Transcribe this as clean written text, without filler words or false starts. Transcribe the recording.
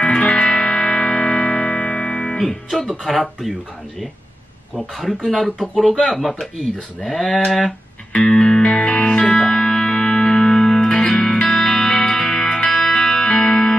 うん、ちょっとカラッという感じ。この軽くなるところがまたいいですね。センター。